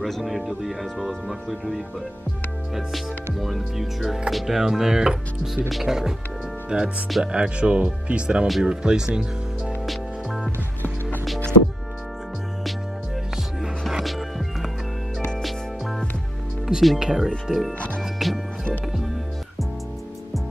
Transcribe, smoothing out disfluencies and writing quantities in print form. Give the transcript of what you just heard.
Resonator delete as well as a muffler delete, but that's more in the future. Go down there. You see the cat right there. That's the actual piece that I'm gonna be replacing. You see the cat right there. The camera focus on it.